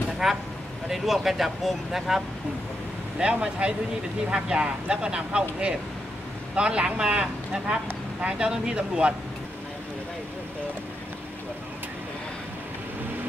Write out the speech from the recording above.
นะครับก็ได้ร่วมกันจับกุมนะครับ แล้วมาใช้ที่นี่เป็นที่พักยาแล้วก็นำเข้ากรุงเทพ ตอนหลังมานะครับ ทางเจ้าหน้าที่ตำรวจในอำเภอได้เพิ่มเติม ส่วน